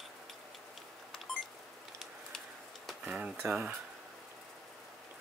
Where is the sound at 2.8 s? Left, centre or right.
Centre.